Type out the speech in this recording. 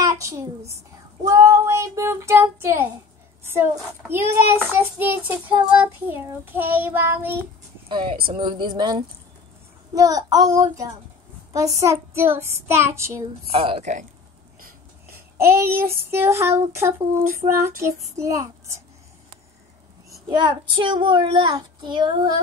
Statues. We're already moved up there. So you guys just need to come up here, okay, Mommy? Alright, so move these men? No, all of them. But except those statues. Oh, okay. And you still have a couple of rockets left. You have two more left. You